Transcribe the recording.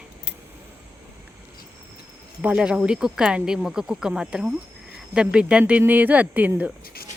భలే రౌడీ కుక్క అండి, మొగ్గ కుక్క మాత్రం. దాని బిడ్డను తినేదు, అది తిందు.